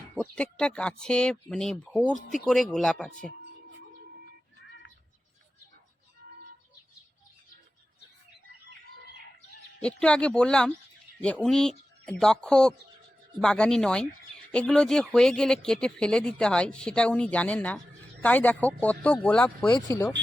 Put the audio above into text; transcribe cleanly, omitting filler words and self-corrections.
প্রত্যেকটা গাছে মানে ভর্তি করে গোলাপ আছে। একটু আগে বললাম যে উনি দক্ষ বাগানি নয়, এগুলো যে হয়ে গেলে কেটে ফেলে দিতে হয় সেটা উনি জানেন না। তাই দেখো কত গোলাপ হয়েছিল।